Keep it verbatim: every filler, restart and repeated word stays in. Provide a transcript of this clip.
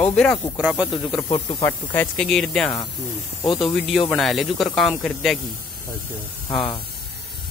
वो बिरा कुकरा पर तो जुकर फोटो फाटू खींच के गिर दिया। वो तो वीडियो बना ले जुकर काम कर दिया की। अच्छा। हाँ।